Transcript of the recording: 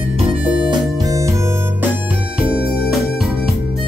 (no speech)